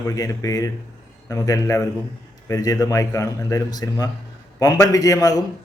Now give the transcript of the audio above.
അതിന്റെ പേര് നമുക്കെല്ലാവർക്കും പരിചിതമായി കാണും. എന്തായാലും സിനിമ വമ്പൻ വിജയമാകും.